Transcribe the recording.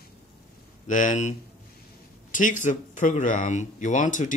Then take the program you want to